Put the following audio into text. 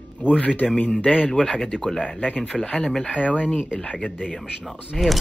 وفيتامين د والحاجات دي كلها. لكن في العالم الحيواني الحاجات دي مش ناقصه. هي.